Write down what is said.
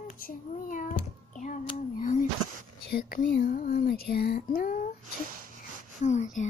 Check me out, meow, meow, meow, meow. Check me out, I'm a cat. No, check, I'm a cat.